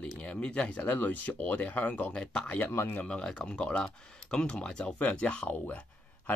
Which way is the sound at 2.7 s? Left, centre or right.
Left.